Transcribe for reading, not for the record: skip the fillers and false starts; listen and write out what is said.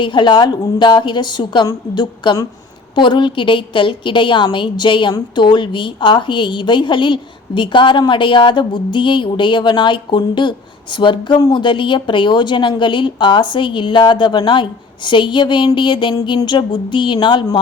இவைகளால் உண்டாகிற சுகம், துக்கம், பொருள் கிடைத்தல், கிடையாமை, ஜெயம், தோல்வி ஆகிய இவைகளில் விகாரமடையாத புத்தியை உடையவனாய்க் கொண்டு, ஸ்வர்க்கம் முதலிய பிரயோஜனங்களில் ஆசை இல்லாதவனாய், செய்ய வேண்டியதென்கின்ற புத்தியினால்.